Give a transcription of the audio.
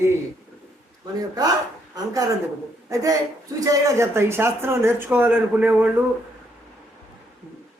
మన యొక్క అహంకారం తగ్గుతుంది. అయితే చూసేగా చెప్తా, ఈ శాస్త్రం నేర్చుకోవాలనుకునే వాళ్ళు.